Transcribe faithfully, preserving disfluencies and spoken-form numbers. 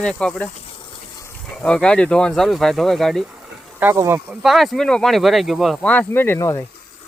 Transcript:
નાખો આપણે. હવે ગાડી ધોવાનું ચાલુ, ભાઈ ધોવે ગાડી. ટાંકોમાં પાંચ મિનિટમાં પાણી ભરાઈ ગયું, બોલો, પાંચ મિનિટ ન થાય.